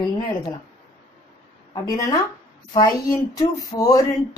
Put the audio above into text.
எழுதலாம். அப்படி இல்லைன்னா 5 into 4 into.